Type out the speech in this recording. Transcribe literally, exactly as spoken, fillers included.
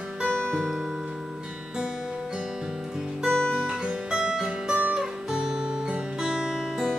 (no speech)